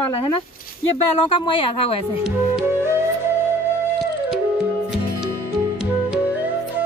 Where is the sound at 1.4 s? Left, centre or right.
Left.